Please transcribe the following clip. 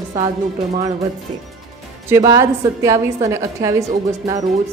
વરસાદનું પ્રમાણ વધશે, જે બાદ 27 અને 28 ઓગસ્ટના રોજ.